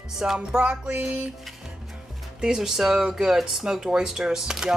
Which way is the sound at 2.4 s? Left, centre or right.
Centre.